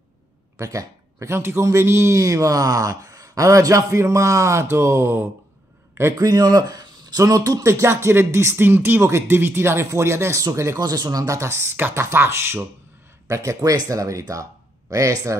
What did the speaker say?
Perché? Perché non ti conveniva, aveva già firmato e quindi non... Sono tutte chiacchiere distintivo che devi tirare fuori adesso che le cose sono andate a scatafascio, perché questa è la verità, questa è la